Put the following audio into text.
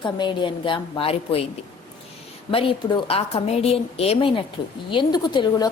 కమేడియన్గా మారిపోయింది. మరి ఇప్పుడు ఆ కమేడియన్ ఏమైనట్లు, ఎందుకు తెలుగులో